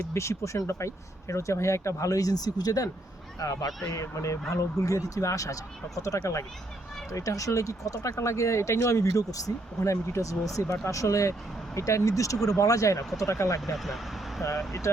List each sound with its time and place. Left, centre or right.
0.1 s speech: left
13.7 s speech: centre
14.7 s speech: left